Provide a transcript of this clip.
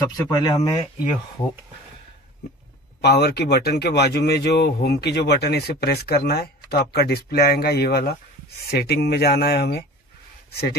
सबसे पहले हमें ये पावर की बटन के बाजू में जो होम की जो बटन है इसे प्रेस करना है, तो आपका डिस्प्ले आएगा ये वाला। सेटिंग में जाना है हमें। सेटिंग।